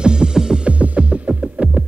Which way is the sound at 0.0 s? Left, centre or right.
Right.